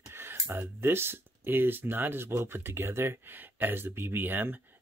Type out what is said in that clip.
This is not as well put together as the BBM.